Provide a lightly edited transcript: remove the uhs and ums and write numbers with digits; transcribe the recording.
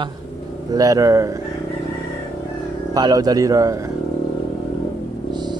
Letter. Follow the leader.